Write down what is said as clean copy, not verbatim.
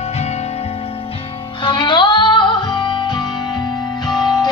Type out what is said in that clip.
Amor.